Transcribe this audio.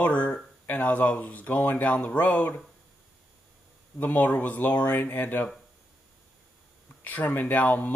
Motor, and as I was going down the road, the motor was lowering, ended up trimming down.